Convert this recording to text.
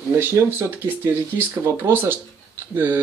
Начнем все-таки с теоретического вопроса.